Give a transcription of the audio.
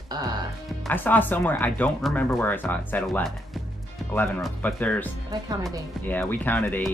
I saw somewhere, I don't remember where I saw it, it said 11. 11 rooms, but there's... I counted 8. Yeah, we counted 8.